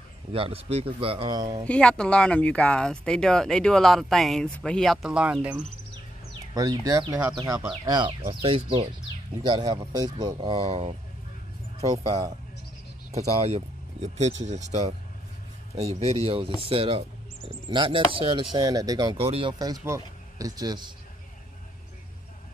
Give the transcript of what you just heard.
You got the speakers, but he have to learn them, you guys. They do a lot of things, but he have to learn them. But you definitely have to have an app, a Facebook. You got to have a Facebook profile, because all your pictures and stuff and your videos is set up. Not necessarily saying that they're going to go to your Facebook. It's just